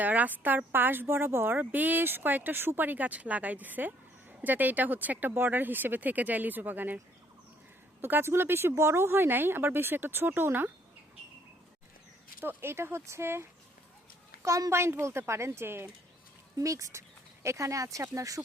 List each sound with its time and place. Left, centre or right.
0.0 s speech: right
8.0 s speech: right
12.4 s speech: right
14.4 s speech: right
16.6 s speech: right